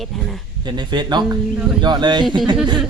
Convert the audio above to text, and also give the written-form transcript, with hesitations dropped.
ซหั้นนะ เห็นในเฟซเนาะ สุดยอดเลย.